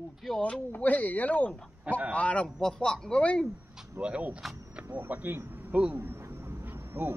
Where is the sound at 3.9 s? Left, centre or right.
Centre.